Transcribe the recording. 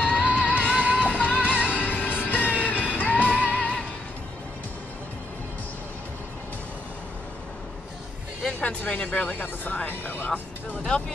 In Pennsylvania, barely got the sign, but well. Philadelphia.